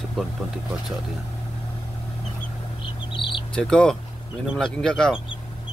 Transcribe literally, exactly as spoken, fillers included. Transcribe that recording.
Bonbon di pojok dia. Jeko, minum lagi enggak kau?